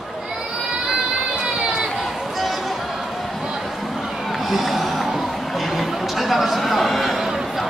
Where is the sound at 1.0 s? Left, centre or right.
Centre.